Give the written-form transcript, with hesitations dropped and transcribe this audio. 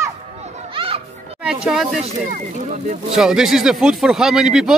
بچه ها زشته. So this is the food for how many people?